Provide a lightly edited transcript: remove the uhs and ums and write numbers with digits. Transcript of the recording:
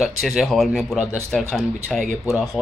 अच्छे से हॉल में पूरा दस्तरखान बिछाए गए, पूरा हॉल।